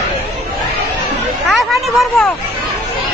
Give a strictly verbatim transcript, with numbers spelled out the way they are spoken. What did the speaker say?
আয় পানি ভরবো।